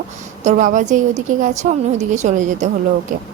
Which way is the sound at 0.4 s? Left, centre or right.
Right.